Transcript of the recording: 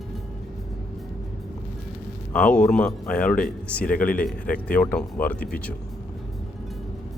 ആ ഓർമ്മ അയാളുടെ സിരകളിലെ രക്തയോട്ടം വർദ്ധിപ്പിച്ചു.